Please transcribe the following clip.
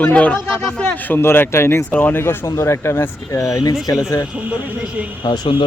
সুন্দর সুন্দর একটা ইনিংস, অনেকও সুন্দর একটা ম্যাচ ইনিংস খেলেছে, সুন্দর ফিনিশিং। হ্যাঁ, সুন্দর।